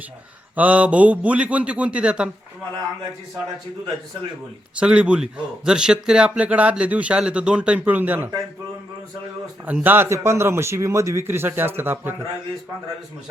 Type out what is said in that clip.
भाऊ, बोली कोणती कोणती देतात? तुम्हाला अंगाची, साडाची, दुधाची सगळी बोली. सगळी बोली. हो. जर शेतकरी आपल्याकडे आदल्या दिवशी आले तर दोन टाइम पिळून द्या ना. टाइम पिळून बिळून सगळं व्यवस्थित. आणि 10 ते 15 म्हशी बी मध्ये विक्रीसाठी असतात आपल्याकडे. 15-20, 15-20 म्हशी.